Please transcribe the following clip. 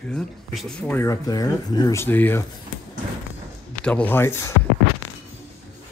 Good. There's the foyer up there, and here's the double height.